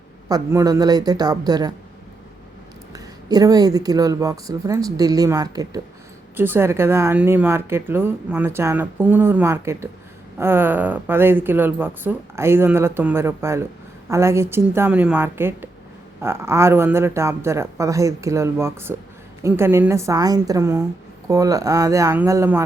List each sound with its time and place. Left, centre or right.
0.3 s speech: centre
2.9 s speech: centre